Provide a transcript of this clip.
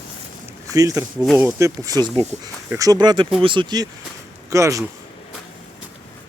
Фільтр вологого типу, все збоку. Якщо брати по висоті, кажу,